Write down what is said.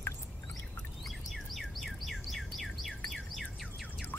(no speech)